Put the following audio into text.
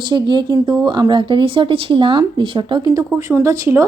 সে গিয়ে কিন্তু আমরা একটা রিসর্টে ছিলাম, রিসর্টটাও কিন্তু খুব সুন্দর ছিল।